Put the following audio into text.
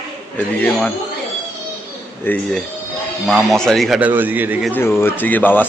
এদিকে মা, এই যে মা মশারি খাটাবে ওদিকে রেখেছে, ও হচ্ছে গিয়ে বাবার।